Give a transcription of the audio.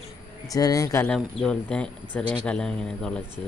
ചെറിയ കലം, ഇതുപോലത്തെ ചെറിയ കലം ഇങ്ങനെ തുളച്ച്.